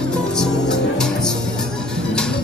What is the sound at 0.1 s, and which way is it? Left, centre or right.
Music, centre.